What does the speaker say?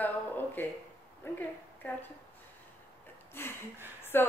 Okay, gotcha. So.